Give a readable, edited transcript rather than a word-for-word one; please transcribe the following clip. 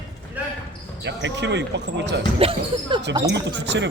약 100kg에 육박하고 있지 않습니까? 지금 몸을 또 주체를.